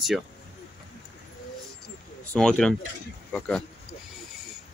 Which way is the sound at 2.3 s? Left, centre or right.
Centre.